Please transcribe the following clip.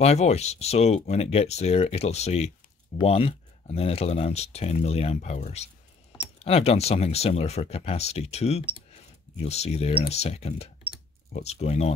by voice. So when it gets there, it'll say 1, and then it'll announce 10 milliamp hours. And I've done something similar for capacity 2. You'll see there in a second what's going on.